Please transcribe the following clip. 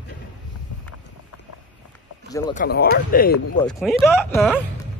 Gym look kind of hard today. Was cleaned up, nah.